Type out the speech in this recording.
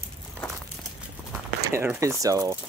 Rizzo.